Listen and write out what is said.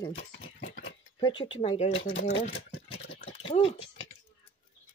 And put your tomatoes in there. Ooh.